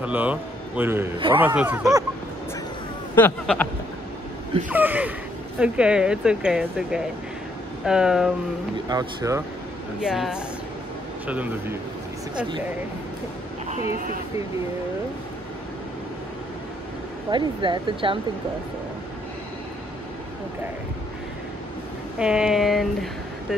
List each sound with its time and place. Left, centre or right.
0.0 s a man's voice: centre
3.2 s speech: centre
4.6 s speech: centre
8.7 s a man's voice: centre
9.9 s speech: centre
17.3 s a man's voice: centre
22.2 s speech: centre